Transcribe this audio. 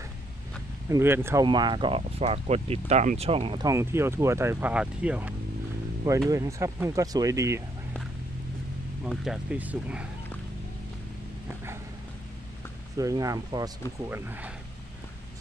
เพื่อนๆเข้ามาก็ฝากกดติดตามช่องท่องเที่ยวทั่วไทยพาเที่ยว ไว้ด้วยนะครับ มันก็สวยดี มองจากที่สูง สวยงามพอสมควร